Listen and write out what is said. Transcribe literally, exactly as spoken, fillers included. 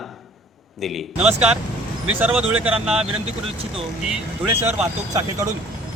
दिली. नमस्कार, मी सर्व धुळेकरांना विनंती करू इच्छितो की धुळे शहर वाहतूक शाखेकडून.